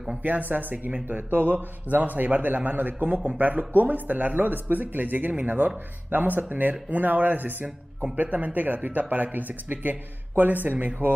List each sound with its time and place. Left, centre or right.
0.2 s speech: right